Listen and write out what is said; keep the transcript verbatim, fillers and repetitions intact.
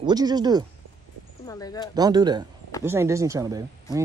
What'd you just do? Put my leg up. Don't do that. This ain't Disney Channel, baby. We ain't